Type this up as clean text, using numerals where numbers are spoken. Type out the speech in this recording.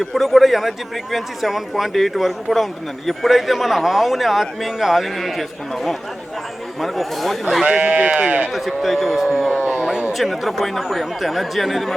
ఎప్పుడు కూడా energy frequency 7.8 వరకు కూడా ఉంటుందండి. ఎప్పుడైతే మన ఆవుని ఆత్మీయంగా ఆలింగనం చేసుకున్నామో, మనకు ఒక రోజు మెడిటేషన్ చేస్తే ఎంత శక్తి అయితే వస్తుందో, ఒక మంచి నిద్రపోయినప్పుడు ఎంత ఎనర్జీ అనేది.